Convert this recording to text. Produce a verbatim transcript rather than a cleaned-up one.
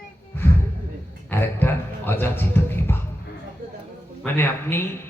আর একটা অযাচিত কৃপা, মানে আপনি।